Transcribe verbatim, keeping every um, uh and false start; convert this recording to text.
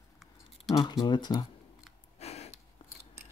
Ach Leute.